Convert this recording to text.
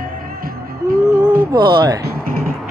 Ooh, boy.